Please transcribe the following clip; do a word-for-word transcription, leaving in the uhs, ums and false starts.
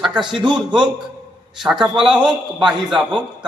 শাখা সিঁদুর হোক, শাখা পলা হোক বা হিজাব হোক।